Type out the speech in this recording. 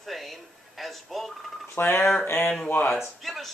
Fame as both Player and what?